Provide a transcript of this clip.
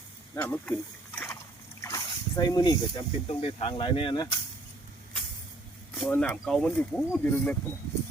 น้ำมันขึ้น ใส่มือนี่ก็จำเป็นต้องได้ทางหลายแน่นะ เพราะว่าน้ำเก่ามันอยู่พูดอยู่ลึกๆพุ่นน่ะ